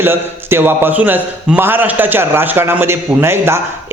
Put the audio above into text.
तेव्हापासूनच महाराष्ट्राच्या राजकारणामध्ये पुन्हा एकदा.